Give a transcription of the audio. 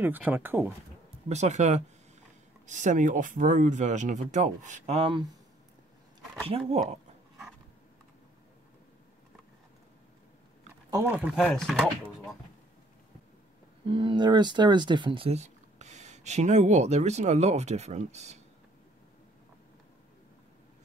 It looks kind of cool. It's like a semi-off-road version of a Golf. Do you know what? I want to compare this to the Hot Wheels one. There is differences. Do you know what? There isn't a lot of difference.